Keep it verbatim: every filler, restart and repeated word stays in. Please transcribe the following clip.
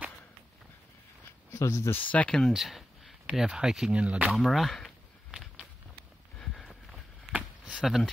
So this is the second day of hiking in La Gomera.